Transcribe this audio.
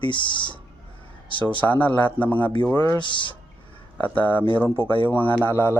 So sana lahat ng mga viewers at meron po kayong mga naalala.